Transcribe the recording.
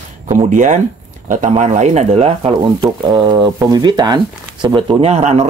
Kemudian tambahan lain adalah kalau untuk pembibitan sebetulnya runner.